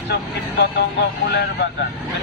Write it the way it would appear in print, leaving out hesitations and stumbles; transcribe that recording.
কীটপতঙ্গ ফুলের বাগান।